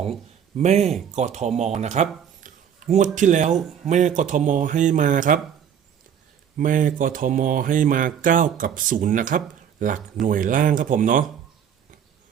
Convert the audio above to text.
แม่กทมนะครับ งวดที่แล้วแม่กทมให้มาครับ แม่กทมให้มา 9 กับ 0 นะครับ หลักหน่วยล่างครับผมเนาะ